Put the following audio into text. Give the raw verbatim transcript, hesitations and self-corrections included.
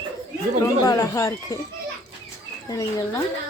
ரொம்ப அழகாக இருக்குது இதுங்கெல்லாம்.